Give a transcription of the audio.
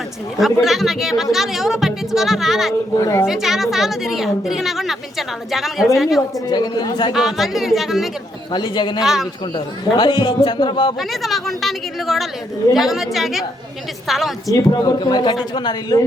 వచ్చింది. అప్పుడు దాకా నాకు ఏ పథకాలు ఎవరు పట్టించుకోవాలో రాలేదు. నేను చాలా సార్లు తిరిగినా కూడా నాకు పింఛన్ రాలేదు. జగన్ గెలిచాకే వచ్చింది. జగన్ గెలిచాకే. మళ్ళీ నేను జగన్నే గెలుస్తాను. మళ్ళీ జగనే గెలిపించుకుంటారు. మరి చంద్రబాబు? కనీసం మాకు ఉండటానికి ఇల్లు కూడా లేదు. జగన్ వచ్చాకే ఇంటి స్థలం వచ్చింది. ఓకే, మరి కట్టించుకున్నారు ఇల్లు?